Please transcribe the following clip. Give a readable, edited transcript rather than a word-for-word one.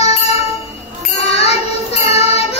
සාදු.